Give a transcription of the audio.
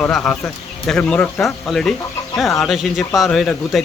ওরা হারছে। দেখেন মোরগটা অলরেডি, হ্যাঁ, 28 ইঞ্চি পার হয়ে এটা গুতাই।